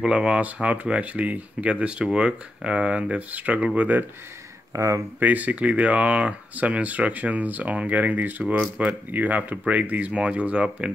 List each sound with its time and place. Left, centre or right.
0.0 s speech: centre
4.7 s speech: right
5.2 s speech: right